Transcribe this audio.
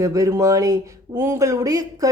பெருமானே, உங்களுடைய